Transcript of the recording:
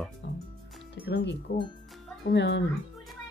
그런 게 있고 보면.